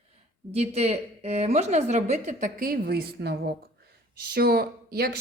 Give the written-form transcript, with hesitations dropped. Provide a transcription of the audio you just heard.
Діти, можна зробити такий висновок, що якщо